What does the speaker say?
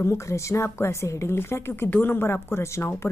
प्रमुख रचना आपको ऐसे हेडिंग लिखना है, क्योंकि 2 नंबर आपको रचनाओं पर।